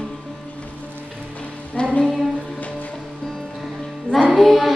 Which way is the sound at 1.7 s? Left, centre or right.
Left.